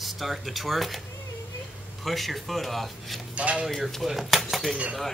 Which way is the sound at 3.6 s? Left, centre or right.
Centre.